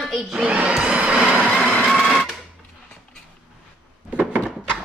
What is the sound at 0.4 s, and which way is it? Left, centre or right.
Crowd, right.